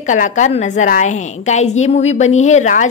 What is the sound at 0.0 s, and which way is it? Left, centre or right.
A woman's voice, left.